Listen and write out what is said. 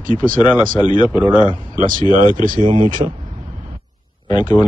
Aquí pues era la salida, pero ahora la ciudad ha crecido mucho. Vean qué bonito.